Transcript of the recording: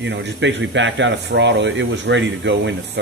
You know, just basically backed out of throttle. It was ready to go into third.